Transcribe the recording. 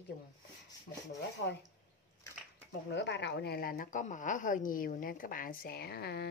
Dùng một nửa thôi. Một nửa ba rọi này là nó có mỡ hơi nhiều nên các bạn sẽ.